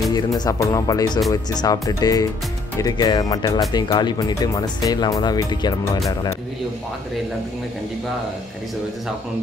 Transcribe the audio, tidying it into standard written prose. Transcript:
இருந்த சாப்பாடெலாம் பழைய சோறு வச்சு சாப்பிட்டுட்டு இருக்க மட்டன் எல்லாத்தையும் காலி பண்ணிவிட்டு மனசே இல்லாமல் தான் வீட்டுக்கு கிளம்பணும் எல்லோரும். வீடியோ பார்க்குற எல்லாத்துக்குமே கண்டிப்பாக கறி சோறு வச்சு சாப்பிடணும்னு.